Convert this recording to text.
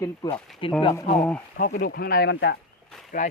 กินเปลือก กินเปลือกเข้ากระดูกข้างในมันจะกลาย